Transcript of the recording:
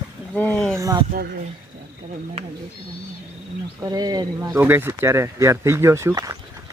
જય માતાજી કરે મારા દીકરાને કરે. તો ગઈ અત્યારે તૈયાર થઈ ગયો છું.